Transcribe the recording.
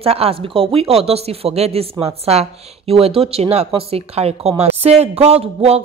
House, because we all don still forget this matter. Yul Edochie now come say carry come out say God work.